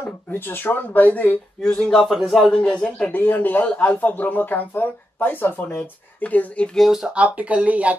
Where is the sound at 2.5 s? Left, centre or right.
Centre.